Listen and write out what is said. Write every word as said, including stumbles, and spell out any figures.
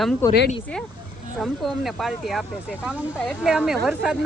જમકુ ready છે. જમકુ અમને party આપે છે કામ મમતા, એટલે અમે વરસાદ.